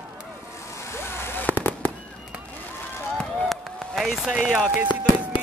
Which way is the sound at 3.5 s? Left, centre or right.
Centre.